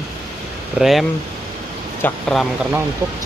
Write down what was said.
Rem cakram, karena untuk